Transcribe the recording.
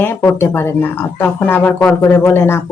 পড়তে পারেন না। তখন আবার কল করে বলেন, আপু।